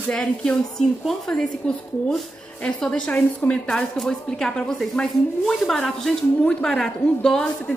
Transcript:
Quiserem que eu ensine como fazer esse cuscuz, é só deixar aí nos comentários que eu vou explicar pra vocês. Mas muito barato, gente, muito barato. $1,79.